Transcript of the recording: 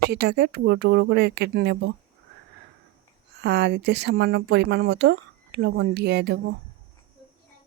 সবজিটাকে টুকরো টুকরো করে কেটে নেব। আর এতে সামান্য পরিমাণ মতো লবণ দিয়ে দেবো।